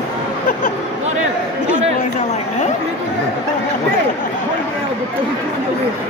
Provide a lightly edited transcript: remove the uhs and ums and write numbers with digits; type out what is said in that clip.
These boys are like, huh? One down before he threw the.